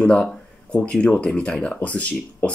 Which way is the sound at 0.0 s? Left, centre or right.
Centre.